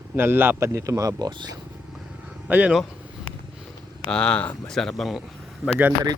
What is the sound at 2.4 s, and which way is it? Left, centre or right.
Speech, centre.